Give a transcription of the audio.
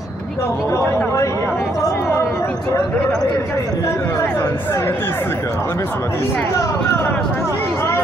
1、2、3、4，第四个，那边数的第四个。 1、2、3、4，第四个。